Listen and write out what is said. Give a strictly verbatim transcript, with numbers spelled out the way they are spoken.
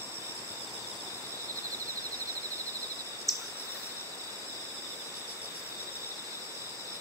(no speech)